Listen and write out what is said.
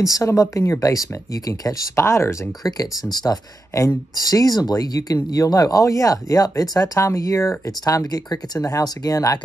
Set them up in your basement. You can catch spiders and crickets and stuff. And seasonably, you'll know, oh yeah, yep, it's that time of year. It's time to get crickets in the house again. I can